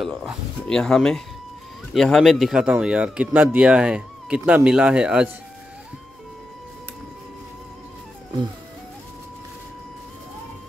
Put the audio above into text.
चलो, यहाँ मैं दिखाता हूँ यार, कितना दिया है, कितना मिला है आज।